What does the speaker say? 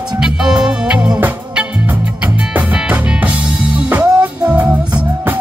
Oh, Lord knows.